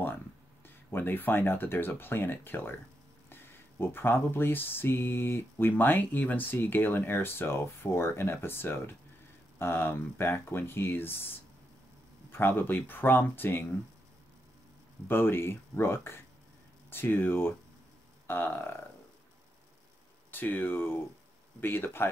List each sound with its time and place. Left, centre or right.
0.9 s speech: left
3.8 s speech: left
15.0 s speech: left
20.2 s speech: left